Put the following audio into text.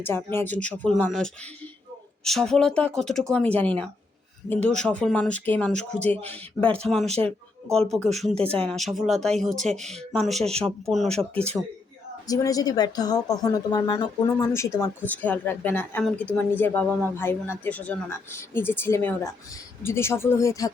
যে আপনি একজন সফল মানুষ। সফলতা কতটুকু আমি জানি না, কিন্তু সফল মানুষকেই মানুষ খুঁজে, ব্যর্থ মানুষের গল্প কেউ শুনতে চায় না। সফলতাই হচ্ছে মানুষের সম্পূর্ণ সব কিছু। জীবনে যদি ব্যর্থ হও কখনো তোমার কোনো মানুষই তোমার খোঁজ খেয়াল রাখবে না, এমনকি তোমার নিজের বাবা মা, ভাই বোন, আত্মীয় স্বজনও না, নিজের ছেলে মেয়েরা। যদি সফল হয়ে থাকো।